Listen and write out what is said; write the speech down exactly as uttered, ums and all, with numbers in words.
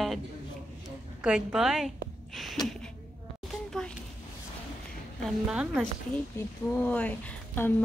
Good boy. Good boy. A mama's baby boy. A